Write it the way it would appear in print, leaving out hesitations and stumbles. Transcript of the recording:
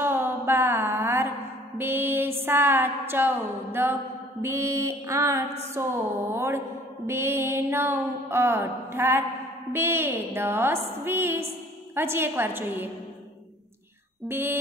12, 2 7 14, 2 8 16, 2 9 18, 2 10 20. હજી એકવાર જોઈએ. 2.